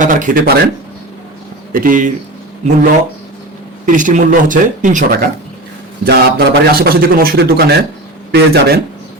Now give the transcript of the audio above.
লাগাতার খেতে পারেন। এটির মূল্য 30টির মূল্য হচ্ছে 300 টাকা, যা আপনারা বাড়ির আশেপাশে যে কোনো ওষুধের দোকানে পেয়ে যাবেন।